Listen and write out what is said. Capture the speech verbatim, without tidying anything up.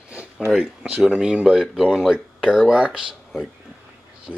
Alright, see what I mean by it going like car wax? Like, see?